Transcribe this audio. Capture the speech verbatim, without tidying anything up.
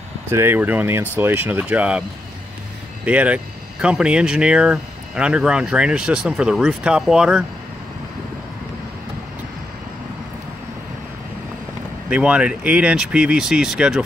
Today we're doing the installation of the job. They had a company engineer an underground drainage system for the rooftop water. They wanted eight inch P V C Schedule